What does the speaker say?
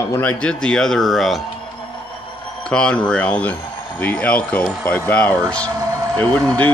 When I did the other Conrail, the Elco by Bowers, it wouldn't do